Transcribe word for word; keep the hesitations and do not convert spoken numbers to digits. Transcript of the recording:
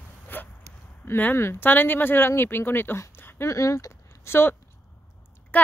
Ma'am, sana hindi masira ang ngipin ko nito. Mm-mm. So,